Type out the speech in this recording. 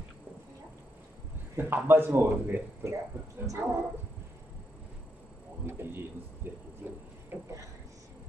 안 맞으면 어떡해? 괜찮아. 우리 BJ 연습 때.